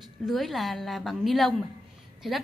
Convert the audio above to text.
Lưới là bằng ni lông mà. Thì đất.